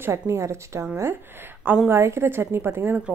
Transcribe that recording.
சட்னி அரைச்சிட்டாங்க. அவங்க அரைக்கிற சட்னி பார்த்திங்கன்னா எனக்கு.